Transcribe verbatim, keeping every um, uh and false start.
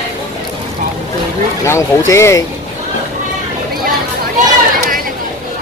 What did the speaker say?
Ngân phụ xí.